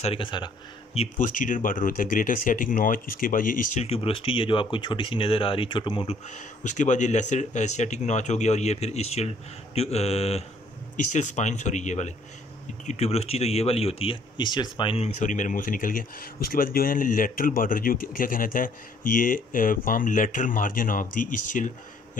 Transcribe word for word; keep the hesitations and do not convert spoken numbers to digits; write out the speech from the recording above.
सारे का सारा ये पोस्टीरियर बॉर्डर होता है। Greater sciatic notch, इसके बाद ये इस्चियल ट्यूबरोसिटी है जो आपको छोटी सी नज़र आ रही है, छोटू मोटू। उसके बाद ये laser sciatic notch हो गया और ये फिर ischial ischial spine, sorry ये वाले ट्यूबरोसिटी तो ये वाली होती है, ischial spine, sorry मेरे मुंह से निकल गया। उसके बाद जो है लेटरल बॉर्डर जो क्या कहना था, ये form lateral margin of the ischial।